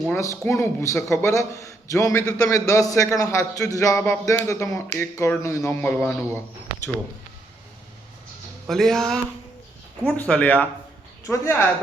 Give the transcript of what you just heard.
માણસ કોણ ઊભું છે ખબર હે? જો મિત્રો, તમે 10 સેકન્ડ સાચો જ જવાબ આપી દે ને તો તમને 1 કરોડનું ઇનામ મળવાનું હોય. જો, અલે આ કોણ છે? અલે આ ચોથી આયા?